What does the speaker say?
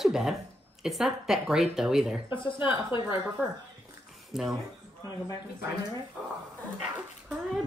Too bad. It's not that great though either. It's just not a flavor I prefer. No. Can I go back to the strawberry? Bye.